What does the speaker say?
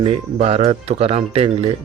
Bharat Tukaram Tengle.